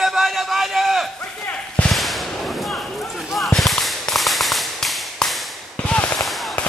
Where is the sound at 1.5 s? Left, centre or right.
Centre.